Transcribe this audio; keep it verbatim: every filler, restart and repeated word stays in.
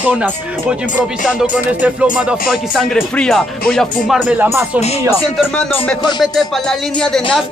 Zonas. Voy improvisando con este flow, motherfucking sangre fría. Voy a fumarme la Amazonía. Lo siento, hermano, mejor vete pa' la línea de Nazca.